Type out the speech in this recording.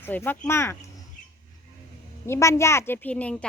สวยมากๆ นี่บ้านญาติยายพินเองจ้ะ